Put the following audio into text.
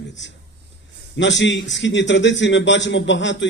В нашій східній традиції ми бачимо багато.